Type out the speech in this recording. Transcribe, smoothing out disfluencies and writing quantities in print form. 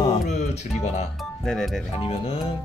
를 줄이거나 네네네네. 아니면은.